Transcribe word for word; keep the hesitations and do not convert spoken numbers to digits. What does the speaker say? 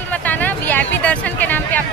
मत आना, V I P दर्शन के नाम पे आप।